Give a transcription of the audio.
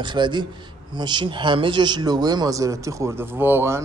مخردی ماشین همه جاش لوگوی مازراتی خورده واقعا.